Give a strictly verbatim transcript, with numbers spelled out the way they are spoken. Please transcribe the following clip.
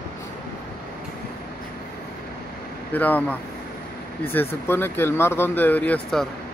Mira, mamá. Y se supone que el mar, ¿dónde debería estar?